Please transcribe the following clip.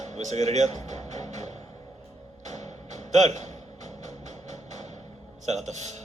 तुम्ही सगळे रेडी आहात? तर चला तर.